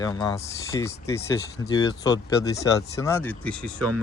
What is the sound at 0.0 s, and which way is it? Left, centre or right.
Speech, centre.